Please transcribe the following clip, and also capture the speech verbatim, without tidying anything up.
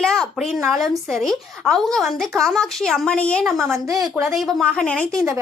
அப்படின்னாலும் சரி, அவங்க வந்து காமாட்சி அம்மனையே நம்ம வந்து குலதெய்வமாக நினைத்து இந்த.